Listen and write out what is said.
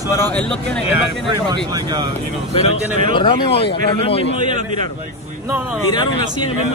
Pero él lo tiene por aquí. Pero no es el mismo día, no es el mismo día la tiraron. No. Tiraron así en el mismo.